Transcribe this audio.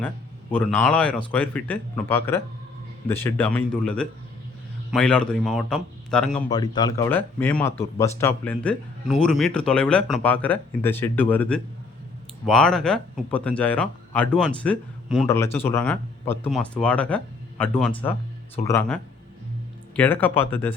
ஒரு 4000 square feet நம்ம பார்க்குற இந்த ஷெட்டு அமைந்துள்ளது. மயிலாடுதுறை மாவட்டம் தரங்கம்பாடி தாலுக்காவில் மேமாத்தூர் பஸ் ஸ்டாப்லேருந்து 100 மீட்டர் தொலைவில் இப்போ நான் பார்க்குற இந்த ஷெட்டு வருது. வாடகை 35,000, அட்வான்ஸு 3.5 லட்சம் சொல்கிறாங்க. 10 மாதத்து வாடகை அட்வான்ஸாக சொல்கிறாங்க. கிழக்க பார்த்த திசை.